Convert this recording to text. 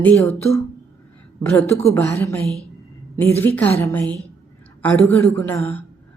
అవుతూ బ్రతుకు భారమై నిర్వికారమై అడుగడుగునా.